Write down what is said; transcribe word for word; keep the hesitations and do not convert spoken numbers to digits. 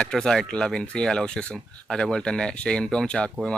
Actress ആയിട്ടുള്ള വിൻസി അലോഷ്യസും അതേപോലെ തന്നെ ഷൈൻ ടോം ചാക്കോയും.